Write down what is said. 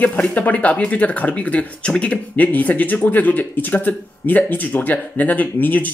パリタパリタビカカルビ1月2025日1月25日7 21。